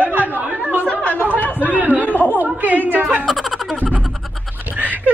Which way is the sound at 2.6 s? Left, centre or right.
Right.